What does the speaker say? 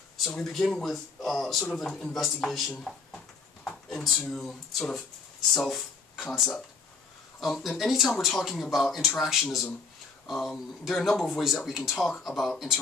So we begin with sort of an investigation into sort of self-concept. And anytime we're talking about interactionism, there are a number of ways that we can talk about